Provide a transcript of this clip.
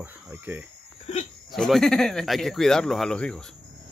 Solo hay que cuidarlos a los hijos.